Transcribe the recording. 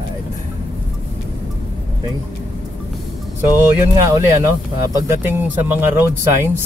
Okay. So, yun nga uli, ano, pagdating sa mga road signs,